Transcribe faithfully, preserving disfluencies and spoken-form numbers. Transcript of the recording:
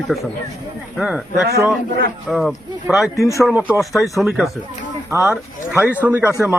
হ্যাঁ, একশো প্রায় তিনশোর মতো অস্থায়ী শ্রমিক আছে, আর স্থায়ী শ্রমিক আছে।